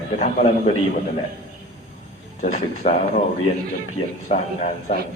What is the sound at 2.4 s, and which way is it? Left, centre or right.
Speech, left.